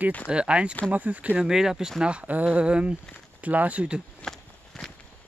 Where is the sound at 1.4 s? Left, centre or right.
Centre.